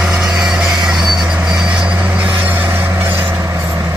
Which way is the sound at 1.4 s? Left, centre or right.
Centre.